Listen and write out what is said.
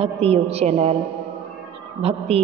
भक्ति योग चैनल भक्ति।